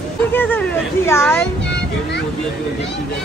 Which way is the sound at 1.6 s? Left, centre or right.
Left.